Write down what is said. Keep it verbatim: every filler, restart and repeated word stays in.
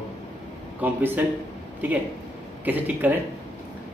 Competition, ठीक है, कैसे ठीक करें।